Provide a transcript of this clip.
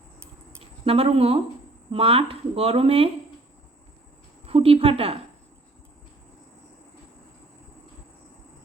Number মাঠ গরমে ফুটি ফাটা।